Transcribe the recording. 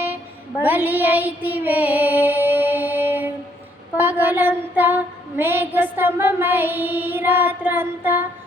బలి అయితివే. పగలంతా మేఘస్తంభమై, రాత్రంతా.